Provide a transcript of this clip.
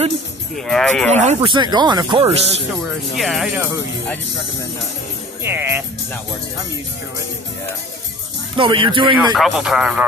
Yeah. 100% gone, of course. That's the worst. Yeah, I know who you. I just recommend not. Yeah. Not worth it. I'm used to it. Yeah. No, but you're doing the a couple times.